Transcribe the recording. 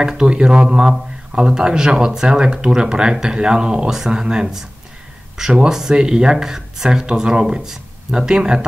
I roadmap, ale także o cele, które projekt гляну osiągnąć, przylozy i jak ce to zrobić. Na tym.